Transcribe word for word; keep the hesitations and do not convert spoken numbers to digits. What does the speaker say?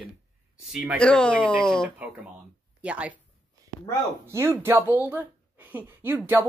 See my crippling addiction to Pokemon. Yeah, I... Bro! You doubled... You doubled.